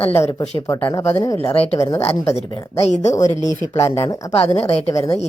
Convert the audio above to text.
നല്ല ഒരു പുഷി പോട്ടാണ്. അപ്പോൾ അതിന് റേറ്റ് വരുന്നത് 50 രൂപയാണ്. ഇത് ഒരു ലീഫി പ്ലാന്റ് ആണ്. അപ്പോൾ അതിന് റേറ്റ് വരുന്നത്